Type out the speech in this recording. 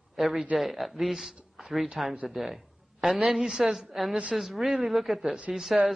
Every day, at least 3 times a day. And then he says, and this is really, look at this. He says,